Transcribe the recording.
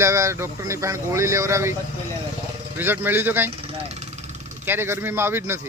હવે ડૉક્ટરની પાસે ગોળી લેવરાવી, રિઝલ્ટ મળ્યું તો કાંઈ? ક્યારે ગરમીમાં આવી જ નથી.